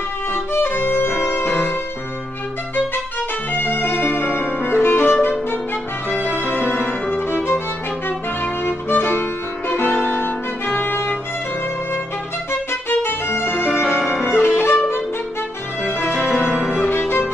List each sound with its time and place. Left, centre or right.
0.3 s music: left
3.5 s music: left
6.4 s music: left
8.6 s music: left
13.0 s music: left
13.9 s music: centre
14.3 s violin: left